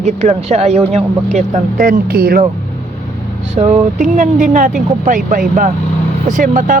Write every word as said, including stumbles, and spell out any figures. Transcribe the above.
Git lang siya, ayaw niyang umakyat ng ten kilo. So, tingnan din natin kung paiba-iba. Kasi matapos